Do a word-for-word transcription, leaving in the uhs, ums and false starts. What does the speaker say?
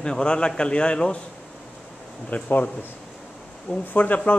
Mejorar la calidad de los reportes. Un fuerte aplauso.